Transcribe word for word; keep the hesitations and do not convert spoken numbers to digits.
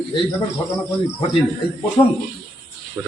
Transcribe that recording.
এইভাবে ঘটনা কোনোদিন ঘটেনি, এই প্রথম ঘটল।